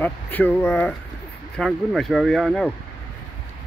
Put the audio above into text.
Up to Llangynwyd, where we are now.